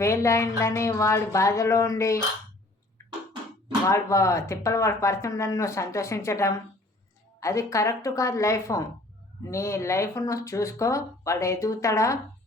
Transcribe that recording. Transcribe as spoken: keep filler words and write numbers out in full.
Fail అయిందని వాడి బాధలో ఉండి వాడు తిప్పలు వాడు పడుతుండని నువ్వు సంతోషించటం అది కరెక్ట్ కాదు. లైఫ్ నీ లైఫ్ నువ్వు చూసుకో. వాడు ఎదుగుతాడా?